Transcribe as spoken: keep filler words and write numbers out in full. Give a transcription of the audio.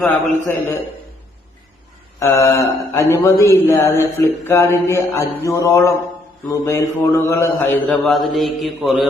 ട്രാവൽസിൽ അനുമതിയില്ലാതെ ഫ്ലിപ്കാർട്ടിന്റെ അഞ്ഞൂറോളം മൊബൈൽ ഫോണുകൾ ഹൈദരാബാദിലേക്ക് കൊറിയർ.